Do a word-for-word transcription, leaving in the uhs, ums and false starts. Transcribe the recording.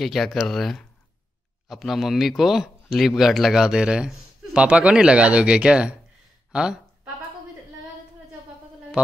ये क्या कर रहे हैं? अपना मम्मी को लिप गार्ड लगा दे रहे हैं, पापा को नहीं लगा दोगे क्या? हाँ, पापा को भी लगा दो थोड़ा, जाओ पापा को लगा।